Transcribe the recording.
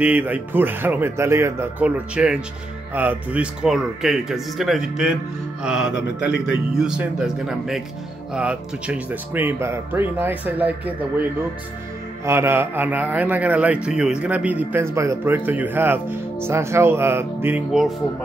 I put a lot of metallic and the color change to this color, okay, because it's gonna depend the metallic that you're using that's gonna make to change the screen. But pretty nice, I like it the way it looks. And I'm not gonna lie to you, it's gonna be depends by the projector you have. Somehow didn't work for